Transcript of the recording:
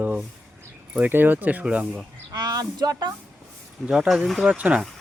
ওইটাই হচ্ছে সুড়ঙ্গ। আর জটা? জটা চিনতে পারছো না?